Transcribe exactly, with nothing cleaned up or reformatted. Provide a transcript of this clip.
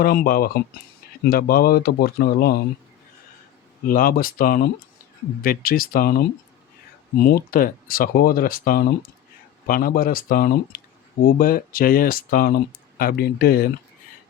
ஆறாம் பாவகம். இந்த பாவகத்தை பொறுத்தவரையிலும் லாபஸ்தானம், வெற்றி ஸ்தானம், மூத்த சகோதரஸ்தானம், பணபரஸ்தானம், உபஜயஸ்தானம் அப்படின்ட்டு.